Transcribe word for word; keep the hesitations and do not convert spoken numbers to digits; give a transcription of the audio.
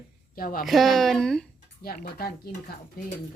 เจ้าว่า เคิน อยากบ่ท่านกินข้าวเพลน